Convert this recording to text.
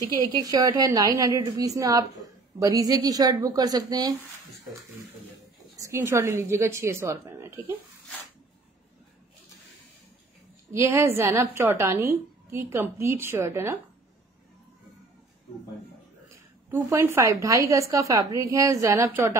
ठीक है, एक एक शर्ट है 900 रुपीज में। आप बरीजे की शर्ट बुक कर सकते हैं, स्क्रीनशॉट ले लीजिएगा 600 रुपए में। ठीक है, ये है जैनब चौटानी की कंप्लीट शर्ट है ना, 2.5 2.5 गज का फैब्रिक है, जैनब चौटानी।